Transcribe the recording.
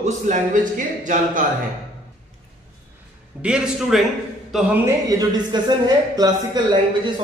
उस लैंग्वेज के जानकार हैं। डियर स्टूडेंट, तो हमने ये जो डिस्कशन है क्लासिकल लैंग्वेजेस।